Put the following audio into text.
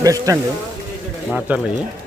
Best అండి మాచర్ల.